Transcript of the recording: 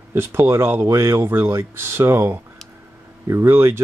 Just pull it all the way over like so. You really